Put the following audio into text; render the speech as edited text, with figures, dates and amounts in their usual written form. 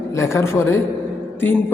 লেখার পরে 3।